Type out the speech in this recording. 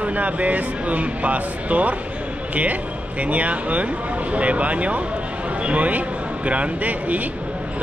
Una vez un pastor que tenía un rebaño muy grande y